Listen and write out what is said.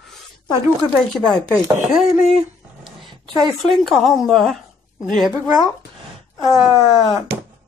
Nou doe ik een beetje bij peterselie. Twee flinke handen, die heb ik wel.